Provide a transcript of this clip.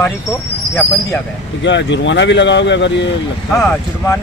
को ज्ञापन दिया गया। तो क्या जुर्माना भी लगाओगे अगर ये लगता है? हाँ, जुर्माना।